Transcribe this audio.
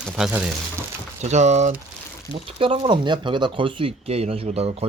반사돼요. 짜잔. 뭐 특별한 건 없네요. 벽에다 걸 수 있게 이런 식으로다가 걸.